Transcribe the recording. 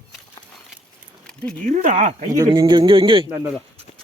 இது இருடா, கையை. இங்கே இங்கே இங்கே இங்கே. இந்தா.